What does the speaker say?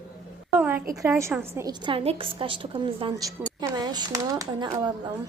Son olarak ikra şansına iki tane kıskaç tokamızdan çıkmış. Hemen şunu öne alalım.